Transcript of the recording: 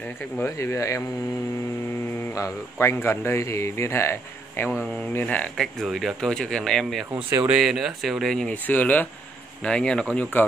Đấy, khách mới thì bây giờ em ở quanh gần đây thì liên hệ em, liên hệ cách gửi được thôi, chứ còn em thì không COD nữa, COD như ngày xưa nữa. Đấy, anh em là có nhu cầu.